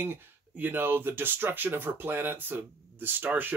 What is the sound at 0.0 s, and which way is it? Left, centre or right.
Speech, right.